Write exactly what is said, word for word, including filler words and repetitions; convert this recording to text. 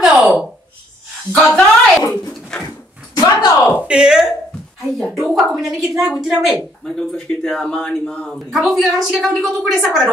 Ngotho. Ngotho. Ngotho. Eh. Haiya, ndũgũka kũmenya nĩkĩ ndĩragwĩtĩra we. Mani kamufashikite amani mama. Kamũbiga gacika kau nĩko tũkũrĩa cakora.